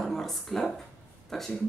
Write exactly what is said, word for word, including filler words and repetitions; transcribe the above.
Sklep, tak się chyba